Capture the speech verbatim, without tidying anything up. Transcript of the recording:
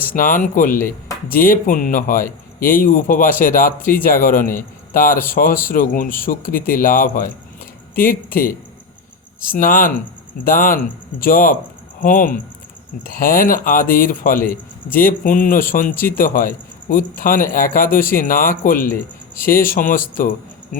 স্নান করলে যে পুণ্য হয়, এই উপবাসে রাত্রি জাগরণে তার সহস্র গুণ সুকৃতি লাভ হয়। তীর্থে স্নান, দান, জপ, হোম, ধ্যান আদির ফলে যে পুণ্য সঞ্চিত হয়, উত্থান একাদশী না করলে সে সমস্ত।